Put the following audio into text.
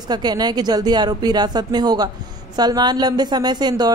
का कहना है कि जल्द ही आरोपी हिरासत में होगा। सलमान लंबे समय से इंदौर।